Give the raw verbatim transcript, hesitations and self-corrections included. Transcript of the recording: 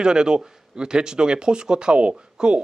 전에도 대치동의 포스코 타워 그.